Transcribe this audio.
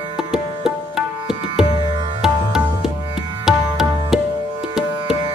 (no speech)